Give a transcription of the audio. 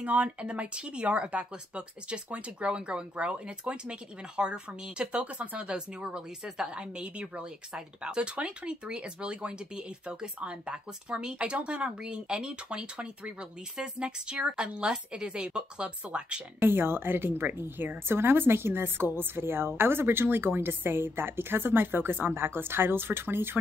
On, and then my TBR of backlist books is just going to grow and grow and grow, and it's going to make it even harder for me to focus on some of those newer releases that I may be really excited about. So 2023 is really going to be a focus on backlist for me. I don't plan on reading any 2023 releases next year unless it is a book club selection. Hey y'all, Editing Brittnie here. So when I was making this goals video, I was originally going to say that because of my focus on backlist titles for 2023,